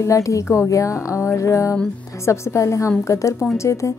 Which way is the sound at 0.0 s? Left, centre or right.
Left.